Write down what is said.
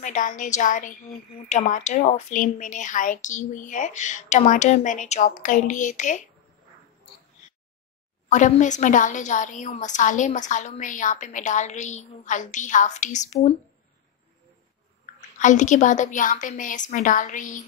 मैं डालने जा रही हूँ टमाटर और फ्लेम मैंने हाई की हुई है। टमाटर मैंने चॉप कर लिए थे। और अब मैं इसमें डालने जा रही हूँ मसाले। मसालों में यहाँ पे मैं डाल रही हूँ हल्दी हाफ टी स्पून। हल्दी के बाद अब यहाँ पे मैं इसमें डाल रही